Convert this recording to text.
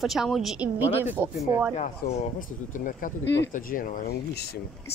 Facciamo il video Guardate tutto il fuori. mercato, questo è tutto il mercato di Porta Genova, è lunghissimo.